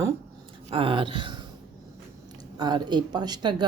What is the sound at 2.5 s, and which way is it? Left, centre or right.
Speech, centre.